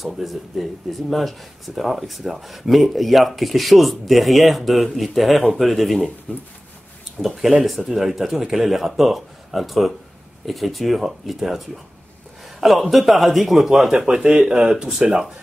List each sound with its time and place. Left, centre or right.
0.0 s speech: centre
1.8 s speech: centre
7.2 s speech: centre
12.5 s a sound: centre
12.9 s speech: centre
14.0 s speech: centre